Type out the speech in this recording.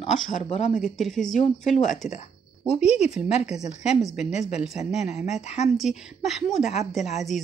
أشهر برامج التلفزيون في الوقت ده. وبيجي في المركز الخامس بالنسبة للفنان عماد حمدي محمود عبد العزيز.